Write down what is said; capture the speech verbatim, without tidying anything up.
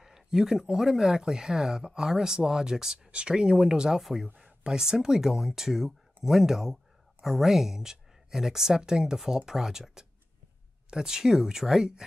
You can automatically have RSLogix straighten your windows out for you by simply going to Window, Arrange, and accepting default project. That's huge, right?